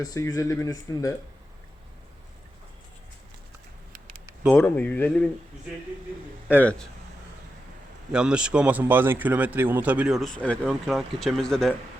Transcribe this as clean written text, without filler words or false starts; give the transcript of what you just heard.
150 bin üstünde. Doğru mu? 150 bin. 151 bin. Evet. Yanlışlık olmasın, bazen kilometreyi unutabiliyoruz. Evet, ön krank keçemizde de.